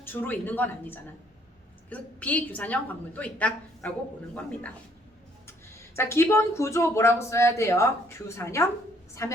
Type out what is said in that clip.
주로 있는 건 아니잖아. 그래서 비규산염 광물도 있다라고 보는 겁니다. 자, 기본 구조 뭐라고 써야 돼요? 규산염,